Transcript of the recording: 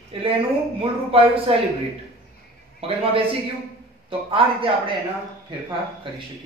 એટલે એનું મૂળ રૂપ આવ્યું સેલિબ્રેટ. મગજમાં બેસી ગયું? તો આ રીતે આપણે એના ફેરફાર કરી શકીએ.